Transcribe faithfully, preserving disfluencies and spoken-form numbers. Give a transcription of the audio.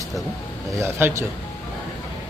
맛있다고? 야, 살쪄.